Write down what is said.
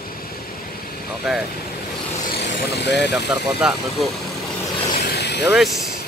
Oke. Aku nembe daftar kota mlebu. Ya wis.